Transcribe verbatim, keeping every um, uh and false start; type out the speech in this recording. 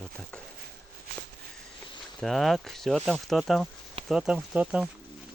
Так. Так, що там, хто там? Хто там, хто там?